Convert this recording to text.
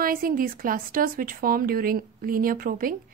Minimizing these clusters which form during linear probing.